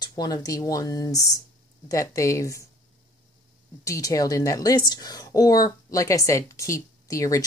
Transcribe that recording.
one of the ones that they've detailed in that list, or like I said, keep the original.